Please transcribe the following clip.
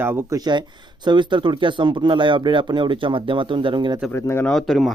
आवक कशी आहे, सविस्तर थोडक्यात संपूर्ण लाईव्ह अपडेट आपण या व्हिडिओच्या माध्यमातून जाणून घेण्याचा प्रयत्न करणार आहोत. तरी.